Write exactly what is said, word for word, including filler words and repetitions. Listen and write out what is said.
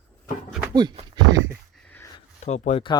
อุ้ย ท่อปล่อยข้าว